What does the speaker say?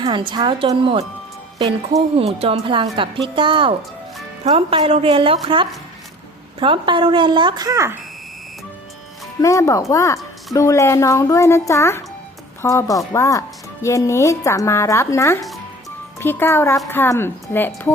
หารเช้าจนหมด เป็นคู่หูจอมพลังกับพี่ก้าว พร้อมไปโรงเรียนแล้วครับ พร้อมไปโรงเรียนแล้วค่ะ แม่บอกว่าดูแลน้องด้วยนะจ๊ะ พ่อบอกว่าเย็นนี้จะมารับนะ พี่ก้าวรับคำและพูด